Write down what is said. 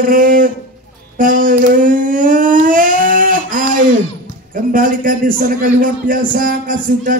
Telu air kembalikan di sana ke luar biasa sudah.